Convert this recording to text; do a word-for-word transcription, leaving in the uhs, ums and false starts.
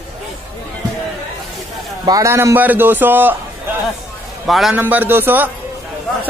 बाड़ा नंबर दो सौ, बाड़ा नंबर दो सौ।